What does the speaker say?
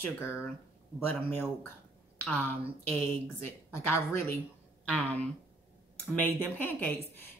Sugar, buttermilk, eggs. Like I really made them pancakes.